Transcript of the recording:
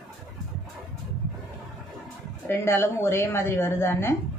ரெண்டு அளவும் ஒரே மாதிரி வருதான்னு.